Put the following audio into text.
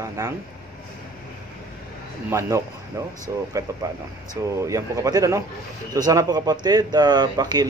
Ng manok, no? So kahit papaano. So yan po kapatid, ano? So sana po kapatid, paki